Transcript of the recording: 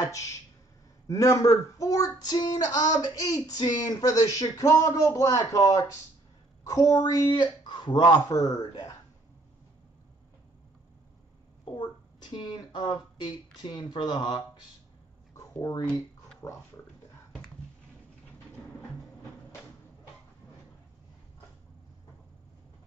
Numbered 14 of 18 for the Chicago Blackhawks, Corey Crawford. 14 of 18 for the Hawks, Corey Crawford.